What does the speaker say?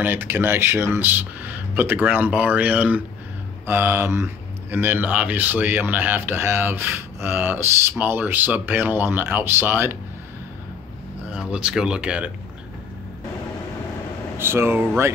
The connections, put the ground bar in, and then obviously I'm gonna have to have a smaller subpanel on the outside. Let's go look at it. So right